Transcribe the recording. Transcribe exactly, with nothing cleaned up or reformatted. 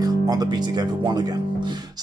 On the beat again for one again.